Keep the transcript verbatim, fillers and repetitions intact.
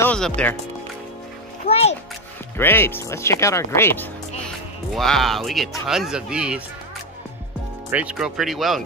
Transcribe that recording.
Those up there? Grapes. Grapes. Let's check out our grapes. Wow, we get tons of these. Grapes grow pretty well in